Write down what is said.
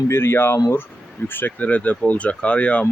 Bir yağmur, yükseklere de bolca kar yağmış.